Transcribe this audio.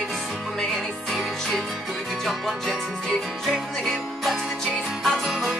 Superman ain't saving shit. Good to jump on Jensen's dick. Straight from the hip, cut to the chase, out to the